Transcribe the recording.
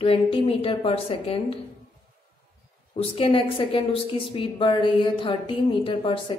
20 metre पर second, उसके next second उसकी स्पीड बढ़ रही है 30 मीटर पर।